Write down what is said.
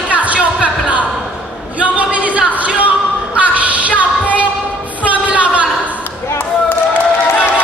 Peuple là, une mobilisation à chapeau Fanmi Lavalas.